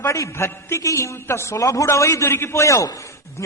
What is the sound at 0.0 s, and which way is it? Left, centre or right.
A man's voice, left.